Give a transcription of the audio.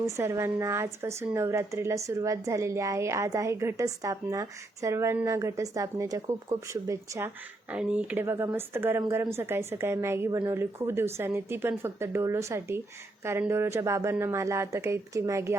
सर्वांना आजपासून नवरात्रीला सुरुवात झालेली आहे. आज आहे घटस्थापना. सर्वांना घटस्थापनेच्या खूप खूप शुभेच्छा. आणि इकडे बघा, मस्त गरम गरम सकाळी सकाळी मॅगी बनवली खूप दिवसांनी, ती पण फक्त डोलोसाठी, कारण डोलोच्या बाबांना मला आता काही इतकी मॅगी.